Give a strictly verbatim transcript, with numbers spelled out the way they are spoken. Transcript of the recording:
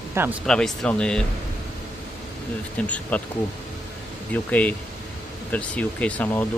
Tam z prawej strony, w tym przypadku w U K, w wersji U K samochodu.